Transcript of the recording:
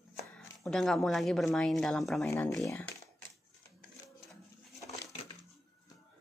Udah nggak mau lagi bermain dalam permainan dia.